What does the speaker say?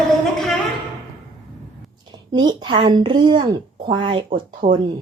เลยนะคะ นิทานเรื่องควายอดทน